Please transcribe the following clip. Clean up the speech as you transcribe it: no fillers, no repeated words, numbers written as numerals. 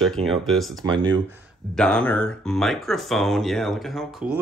Checking out this, it's my new Donner microphone. Yeah, look at how cool